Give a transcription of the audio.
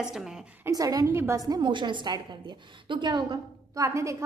में है and suddenly बस ने मोशन स्टार्ट कर दिया, तो क्या होगा? तो आपने देखा।